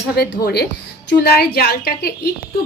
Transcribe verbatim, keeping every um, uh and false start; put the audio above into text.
এভাবে ধরে চুলায় জালটাকে একটু।